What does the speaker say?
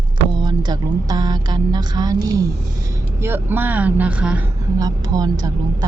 พรจากหลวงตากันนะคะ นี่ เยอะมากนะคะ รับพรจากหลวงตา